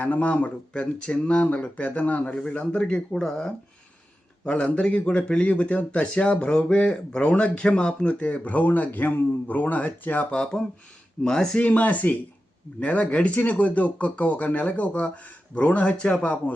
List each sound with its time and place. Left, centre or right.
0.0 s speech: left
2.2 s speech: left
4.4 s speech: left
10.3 s speech: centre
11.6 s speech: left